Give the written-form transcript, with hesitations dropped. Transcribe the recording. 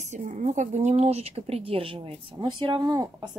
Ну, как бы немножечко придерживается. Но все равно.